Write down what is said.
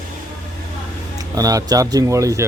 અને આ ચાર્જિંગવાળી છે.